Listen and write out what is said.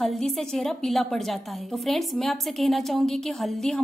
हल्दी से चेहरा पीला पड़ जाता है। तो फ्रेंड्स, मैं आपसे कहना चाहूंगी कि हल्दी।